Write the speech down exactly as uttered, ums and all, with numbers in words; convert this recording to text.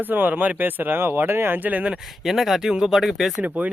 வர மாதிரி பேசுறாங்க. உடனே அஞ்சலி வந்து என்ன கார்த்தி உங்க பாட்டுக்கு பேசின்னு போய்.